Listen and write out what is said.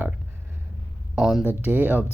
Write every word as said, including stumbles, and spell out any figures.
On the day of.